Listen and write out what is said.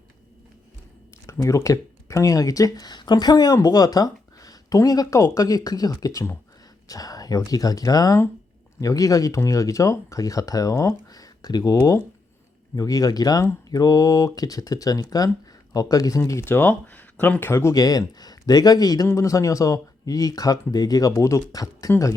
그럼 이렇게 평행하겠지? 그럼 평행은 뭐가 같아? 동위각과 엇각이 크게 같겠지 뭐. 자, 여기 각이랑 여기 각이 동위각이죠? 각이 같아요. 그리고 여기 각이랑 이렇게 Z자니까 엇각이 생기겠죠? 그럼 결국엔 네 각의 이등분선이어서 이 각 네 개가 모두 같은 각인.